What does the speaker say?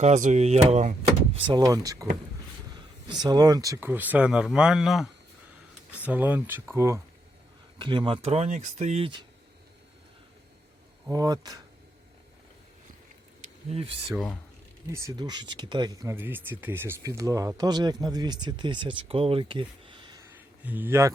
Показую я вам в салончику. В салончику все нормально. В салончику кліматронік стоїть. От. І все. І сідушечки так, як на 200 тисяч. Підлога теж як на 200 тисяч, коврики як.